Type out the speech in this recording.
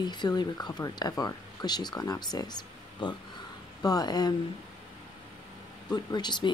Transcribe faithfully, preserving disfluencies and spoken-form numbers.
Fully recovered ever because she's got an abscess. But but um, but we're just waiting.